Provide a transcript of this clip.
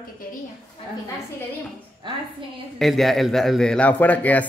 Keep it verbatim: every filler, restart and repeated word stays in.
Que quería. Al final sí le dimos. Ah, sí, sí. El de, el de, el de lado afuera que ya.